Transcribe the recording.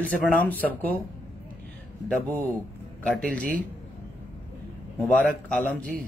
दिल से प्रणाम सबको। डब्बू काटिल जी, मुबारक आलम जी।